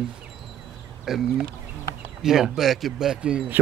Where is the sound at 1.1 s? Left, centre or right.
Centre.